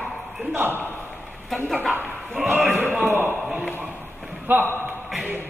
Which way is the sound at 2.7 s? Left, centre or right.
Right.